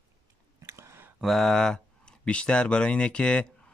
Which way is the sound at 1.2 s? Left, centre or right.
Centre.